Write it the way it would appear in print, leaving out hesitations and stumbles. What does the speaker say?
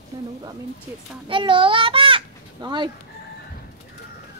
នៅនោះអត់មានជាតិសោះ Hello ប៉ា បងអើយ។